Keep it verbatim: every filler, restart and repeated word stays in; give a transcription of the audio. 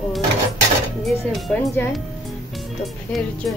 और ये सब बन जाए तो फिर जो।